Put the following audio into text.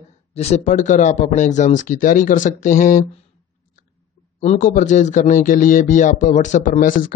जिसे पढ़कर आप अपने एग्जाम्स की तैयारी कर सकते हैं। उनको परचेज करने के लिए भी आप व्हाट्सएप पर मैसेज।